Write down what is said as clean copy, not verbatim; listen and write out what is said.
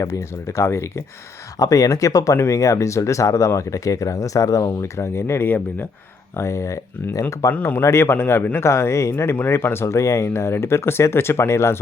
அப்படின்னு சொல்லிட்டு காவேரிக்கு. அப்போ எனக்கு எப்போ பண்ணுவீங்க அப்படின்னு சொல்லிட்டு சாரதாம்மா கிட்ட கேட்குறாங்க. சாரதாம்மா முழிக்கிறாங்க, என்னடி அப்படின்னு. எனக்கு பண்ணணும், முன்னாடியே பண்ணுங்க அப்படின்னு. என்னடி முன்னாடியே பண்ண சொல்கிறேன், ஏன் என்ன ரெண்டு பேருக்கும் சேர்த்து வச்சு பண்ணிடலான்னு.